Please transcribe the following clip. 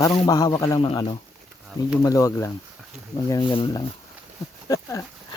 Parang humahawak ka lang ng ano. Medyo maluwag lang. Ganun ganun lang.